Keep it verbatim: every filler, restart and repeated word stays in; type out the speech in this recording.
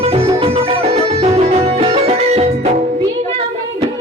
বিনা।